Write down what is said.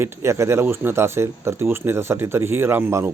एखाद्याला उष्णता असेल तर ती उष्णतेसाठी तरीही रामबाण.